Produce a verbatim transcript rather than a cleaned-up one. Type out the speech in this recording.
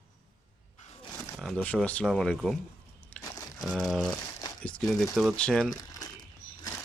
দর্শক, আসসালামু আলাইকুম। স্ক্রিনে দেখতে পাচ্ছেন।